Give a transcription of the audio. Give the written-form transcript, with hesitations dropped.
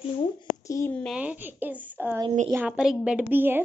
हूँ कि मैं इस यहाँ पर एक बेड भी है।